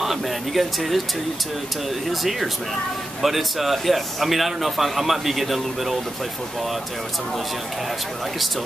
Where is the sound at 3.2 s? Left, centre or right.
Centre.